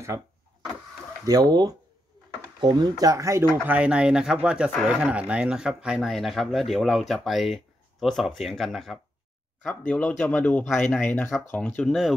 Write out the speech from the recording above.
ครับ เดี๋ยว ผมจะให้ดูภายในนะครับ ว่าจะสวยขนาดไหนนะครับ ภายในนะครับ แล้วเดี๋ยวเราจะไปทดสอบเสียงกันนะครับ ครับเดี๋ยวเราจะมาดูภายในนะครับของ Tuner.